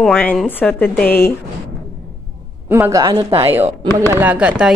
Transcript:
So today, mag-ano tayo, maglalaga tayo.